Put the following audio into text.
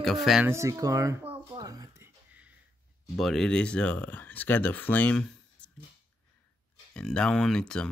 Like a fantasy car, but it is it's got the flame, and that one it's a